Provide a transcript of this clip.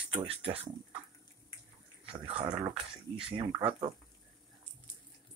Listo este asunto. Vamos a dejarlo que se guise un rato.